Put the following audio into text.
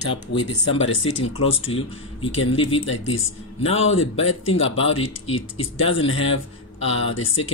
Up with somebody sitting close to you, you can leave it like this. Now the bad thing about it, it doesn't have the second.